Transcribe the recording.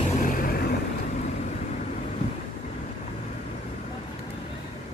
(no speech)